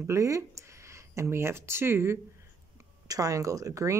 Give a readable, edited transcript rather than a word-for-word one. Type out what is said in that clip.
Blue, and we have two triangles, a green